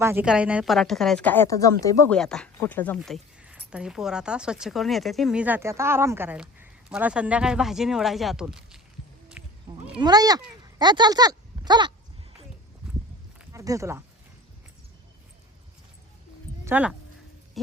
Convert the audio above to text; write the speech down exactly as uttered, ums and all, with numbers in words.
भाजी करायची नाही, पराठा करायचं, काय आता जमतंय बघूया आता कुठलं जमतंय. तर हे पोरं आता स्वच्छ करून येते ते, मी जाते आता आराम करायला. मला संध्याकाळी भाजी निवडायची आतून. मुला या या, चल चल चला, अर्धे तुला चला.